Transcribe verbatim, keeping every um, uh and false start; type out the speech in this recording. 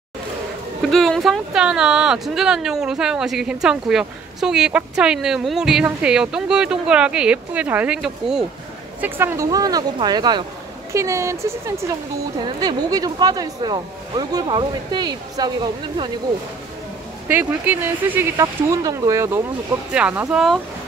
구두용 상자나 준재단용으로 사용하시기 괜찮고요. 속이 꽉 차있는 몽우리 상태예요. 동글동글하게 예쁘게 잘 생겼고 색상도 환하고 밝아요. 키는 칠십 센티미터 정도 되는데 목이 좀 빠져있어요. 얼굴 바로 밑에 ip사귀가 없는 편이고 대 굵기는 쓰시기 딱 좋은 정도예요. 너무 두껍지 않아서.